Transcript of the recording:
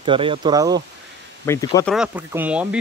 Quedar ahí atorado 24 horas porque como han visto.